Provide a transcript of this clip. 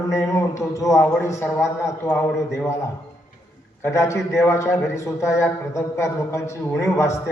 नेहमी म्हणतो, जो आवडे सर्वांना तो आवडे देवाला. कदाचित देवाच्या घरी सुद्धा या कर्तबगार लोकांची उणीव भासते.